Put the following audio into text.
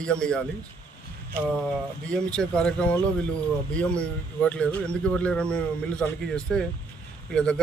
బియ్యం ఇవ్వాలి. బియ్యం ఇచ్చే కార్యక్రమంలో వీళ్ళు బియ్యం ఇవ్వట్లేరు. ఎందుకు ఇవ్వట్లేరు అని మేము మిల్లు తనిఖీ చేస్తే వీళ్ళ దగ్గర.